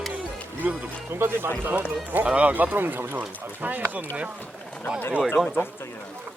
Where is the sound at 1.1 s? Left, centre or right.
Right.